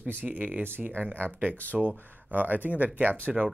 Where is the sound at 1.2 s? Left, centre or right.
Right.